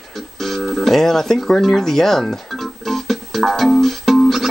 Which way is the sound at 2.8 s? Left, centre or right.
Centre.